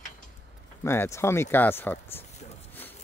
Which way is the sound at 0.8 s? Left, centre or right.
Centre.